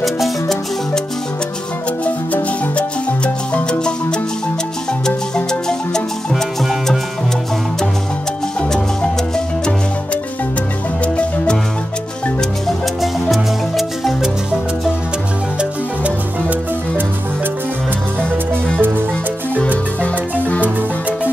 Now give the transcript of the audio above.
(no speech)